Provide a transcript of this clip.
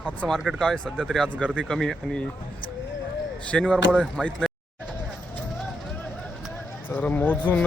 आजचं मार्केट काय, सध्या तरी आज गर्दी कमी आहे आणि शनिवारमुळे माहीत नाही. तर मोजून.